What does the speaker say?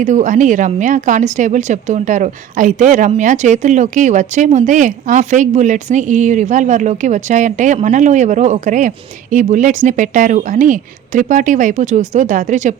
అని రమ్య కానిస్టేబుల్ చెప్తూ ఉంటారు. అయితే రమ్య చేతుల్లోకి వచ్చే ముందే ఆ ఫేక్ బుల్లెట్స్ని ఈ రివాల్వర్లోకి వచ్చాయంటే మనలో ఎవరో ఒకరే ఈ బుల్లెట్స్ని పెట్టారు అని త్రిపాఠి వైపు చూస్తూ దాత్రి చెప్తూ.